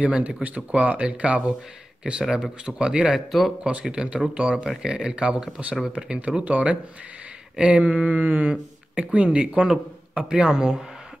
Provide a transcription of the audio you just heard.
Ovviamente questo qua è il cavo che sarebbe questo qua diretto, qua ho scritto interruttore perché è il cavo che passerebbe per l'interruttore. E quindi quando apriamo